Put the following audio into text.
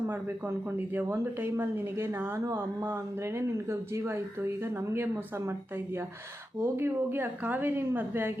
ಮಾಡಬೇಕು ಅಂದ್ಕೊಂಡಿದ್ಯಾ? ಒಂದು ಟೈಮಲ್ಲಿ ನಿನಗೆ ನಾನು ಅಮ್ಮ ಅಂದ್ರೇ ನಿನಗೆ ಜೀವ ಇತ್ತು, ಈಗ ನಮಗೆ ಮೋಸ ಮಾಡ್ತಾ ಇದೆಯಾ? ಹೋಗಿ ಹೋಗಿ ಆ ಕಾವೇರಿನ ಮದುವೆ ಆಗಿ.